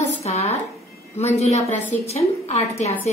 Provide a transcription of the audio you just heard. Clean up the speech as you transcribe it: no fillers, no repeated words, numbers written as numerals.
नमस्कार, मंजुला प्रशिक्षण art classes.